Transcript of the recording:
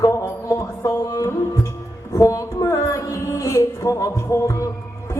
ก็เหมาะสม ผมไม่ชอบคม